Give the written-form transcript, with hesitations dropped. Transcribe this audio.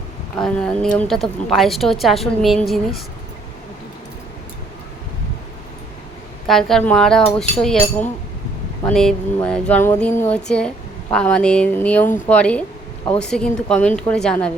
আর নিয়মটা তো পায়েসটা হচ্ছে আসল মেন জিনিস। কার কার মারা অবশ্যই এরকম মানে জন্মদিন হচ্ছে মানে নিয়ম করে, অবশ্যই কিন্তু কমেন্ট করে জানাবে।